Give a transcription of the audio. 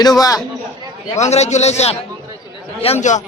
Vinubha, congratulation. કેમ છો?